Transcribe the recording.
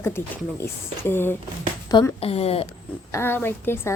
ഒക്കെ തീർക്കണം ഗൈസ്. അപ്പം ആ മറ്റേ.